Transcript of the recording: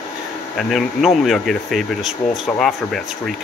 And then normally I get a fair bit of swarf, so after about 3